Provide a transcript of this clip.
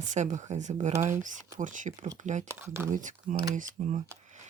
Себе хай забираю всі порчі, прокляття, кладовицьку маю знімаю.